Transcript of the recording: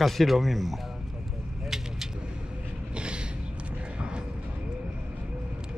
Casi lo mismo.